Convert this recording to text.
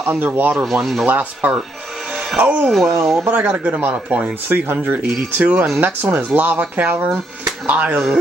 Underwater one in the last part. Oh well, but I got a good amount of points, 382, and the next one is Lava Cavern. I